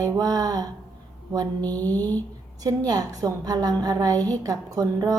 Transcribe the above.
ว่า วันนี้ฉันอยากส่งพลังอะไรให้กับคนร